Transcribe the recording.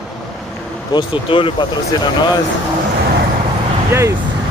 Posto Túlio patrocina nós. E é isso.